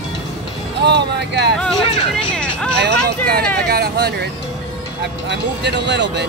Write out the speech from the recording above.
Oh my gosh. Oh, what'd you get in there? Oh, I almost got it. I got 100. I moved it a little bit.